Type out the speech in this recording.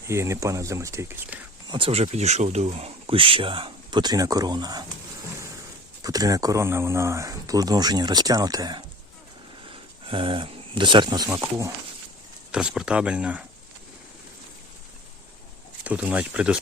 І непогана зимостійкість. А це вже підійшов до куща потрійна корона. Потрійна корона, вона плодоношення розтягнуте, десертного смаку, транспортабельна. Тут навіть.